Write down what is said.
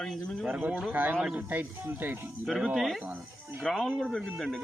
ఇంచుమించు 3, 4 tight, full tight పెరుగుతాయి. గ్రాములు కూడా పెరుగుద్దండి.